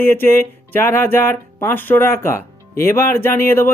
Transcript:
দাঁড়িয়েছে 4500 টাকা। এবার জানিয়ে দেবো।